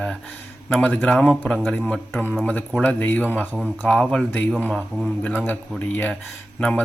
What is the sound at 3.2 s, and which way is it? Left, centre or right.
Speech, centre.